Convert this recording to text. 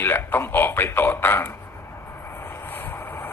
แหละต้องออกไปต่อต้าน